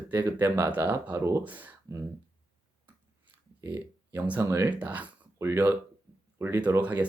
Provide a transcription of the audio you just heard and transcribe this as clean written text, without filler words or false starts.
그때그때마다 바로 영상을 딱 올리도록 하겠습니다.